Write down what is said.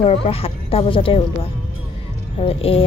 ঘৰৰ পৰা 7টা বজাতে ওলোৱা। আৰু এই।